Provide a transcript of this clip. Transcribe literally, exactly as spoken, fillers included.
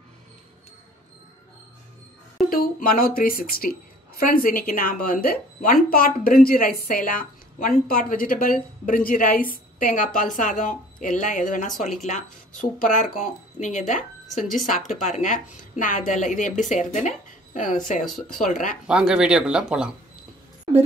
To Mano three sixty friends, இன்றைக்கி நாம் வந்து ஒன் பாட் பிரிஞ்சி ரைஸ் செய்யலாம். One pot vegetable brinji rice, தேங்காய் பால் சாதம் எல்லாம் எது வேணால் சொல்லிக்கலாம். சூப்பராக இருக்கும். நீங்கள் இதை செஞ்சு சாப்பிட்டு பாருங்கள். நான் அதில் இதை எப்படி செய்கிறதுன்னு சொல்கிறேன். வாங்க வீடியோக்குள்ளே போகலாம்.